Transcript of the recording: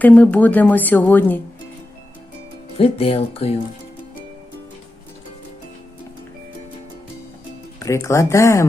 Ми будемо сьогодні виделкою. Прикладаємо.